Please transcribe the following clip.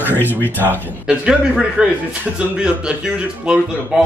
Crazy we talking? It's going to be pretty crazy. It's going to be a huge explosion, like a ball